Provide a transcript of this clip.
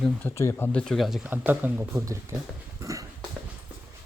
지금 저쪽에 반대쪽에 아직 안 닦은 거 보여드릴게요.